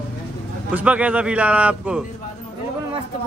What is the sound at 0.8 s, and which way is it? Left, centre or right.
A man's voice, centre.